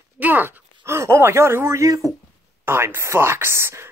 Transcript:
Oh my god, who are you? I'm Fox.